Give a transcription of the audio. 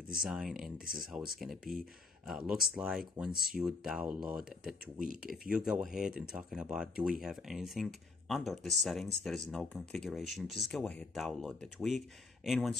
Design, and this is how it's gonna be looks like once you download the tweak. If you go ahead and talking about do we have anything under the settings, there is no configuration. Just go ahead, download the tweak, and once